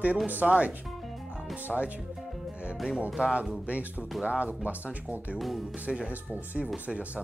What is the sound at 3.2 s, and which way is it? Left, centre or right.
Speech, right.